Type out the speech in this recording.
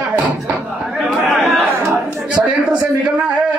षड्यंत्र से निकलना है।